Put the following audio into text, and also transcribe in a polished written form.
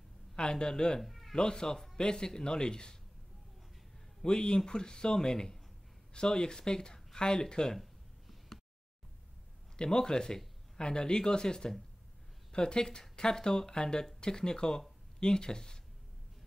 And learn lots of basic knowledges. We input so many, so expect high return. Democracy and legal system protect capital and technical interests.